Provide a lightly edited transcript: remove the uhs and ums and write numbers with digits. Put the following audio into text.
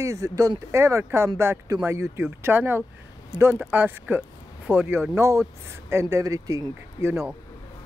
Please don't ever come back to my YouTube channel. Don't ask for your notes and everything, you know.